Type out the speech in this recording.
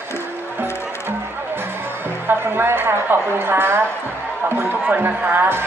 ขอบคุณมากครับ ขอบคุณครับ ขอบคุณทุกคนนะครับ